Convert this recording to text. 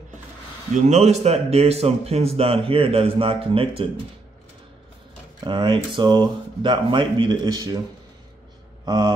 You'll notice that there's some pins down here that is not connected. All right, so that might be the issue.